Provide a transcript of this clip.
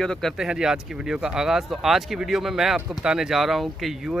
तो करते हैं जी आज की वीडियो का आगाज़। तो आज की वीडियो में मैं आपको बताने जा रहा हूँ कि।